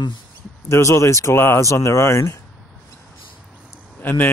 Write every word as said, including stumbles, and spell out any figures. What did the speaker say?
There was all these galahs on their own, and then.